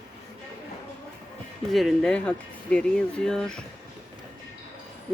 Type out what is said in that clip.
Üzerinde hakikleri yazıyor.